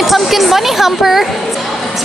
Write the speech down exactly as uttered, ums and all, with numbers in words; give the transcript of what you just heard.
Pumpkin bunny humper.